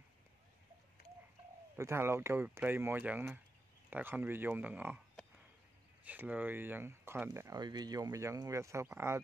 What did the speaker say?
ដូចថាលោកចូលពីព្រៃមកអញ្ចឹងណាតែខនវាយំទាំងអស់ឆ្លើយអញ្ចឹងខនឲ្យវាយំអញ្ចឹងវាសើផ្អើល។